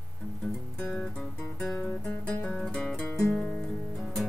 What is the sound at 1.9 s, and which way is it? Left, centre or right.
Music, left.